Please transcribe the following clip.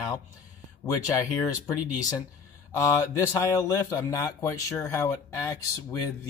Which I hear is pretty decent. This Hilift, I'm not quite sure how it acts with